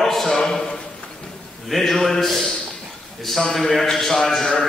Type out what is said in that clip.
Also, vigilance is something we exercise in our